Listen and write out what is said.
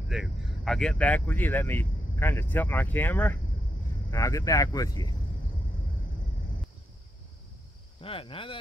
Do. I'll get back with you. Let me kind of tilt my camera, and I'll get back with you. All right, now that